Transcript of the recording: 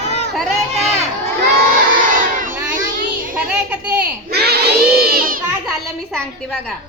खरंय का? नाही. खरंय का ते? मग काय झालं मी सांगते बघा.